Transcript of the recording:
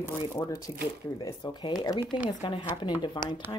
In order to get through this, okay? Everything is going to happen in divine time.